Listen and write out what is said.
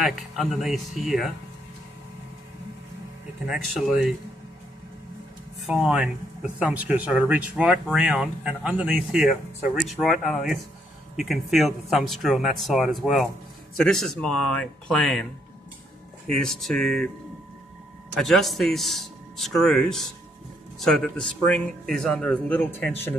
Back underneath here, you can actually find the thumbscrew. So I've got to reach right round and underneath here. So reach right underneath, you can feel the thumbscrew on that side as well. So this is my plan, is to adjust these screws so that the spring is under as little tension.